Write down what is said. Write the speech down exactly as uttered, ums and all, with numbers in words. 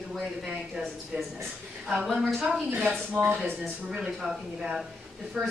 The way the bank does its business. Uh, when we're talking about small business, we're really talking about the first.